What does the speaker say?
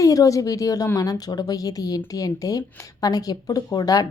ఈరోజు వీడియోలో మనం చూడబోయేది ఏంటి అంటే, మనకి ఎప్పుడు కూడా